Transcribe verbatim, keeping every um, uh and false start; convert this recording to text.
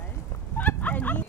And he.